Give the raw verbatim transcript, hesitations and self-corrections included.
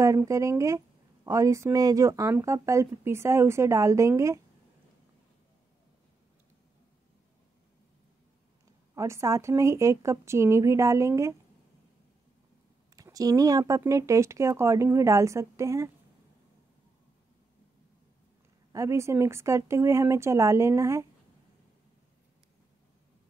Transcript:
गर्म करेंगे और इसमें जो आम का पल्प पीसा है उसे डाल देंगे और साथ में ही एक कप चीनी भी डालेंगे। चीनी आप अपने टेस्ट के अकॉर्डिंग भी डाल सकते हैं। अब इसे मिक्स करते हुए हमें चला लेना है।